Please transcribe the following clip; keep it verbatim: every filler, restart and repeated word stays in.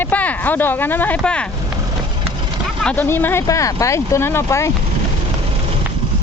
ให้ป้า เอาดอกอันนั้นมาให้ป้า เอาตัวนี้มาให้ป้า ไป ตัวนั้นเอาไป